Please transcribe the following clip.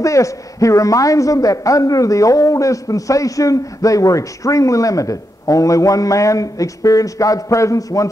This, he reminds them that under the old dispensation, they were extremely limited. Only one man experienced God's presence once.